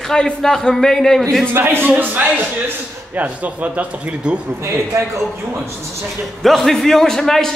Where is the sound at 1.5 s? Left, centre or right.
Right; by 4.4 s centre.